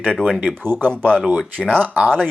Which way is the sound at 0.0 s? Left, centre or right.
Left.